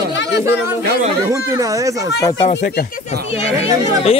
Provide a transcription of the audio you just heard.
Cama, yo junté una de esas. Estaba seca.